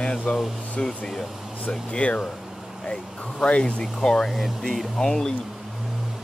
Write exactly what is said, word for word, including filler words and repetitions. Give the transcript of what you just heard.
Enzo Suzia Segura, a crazy car indeed. Only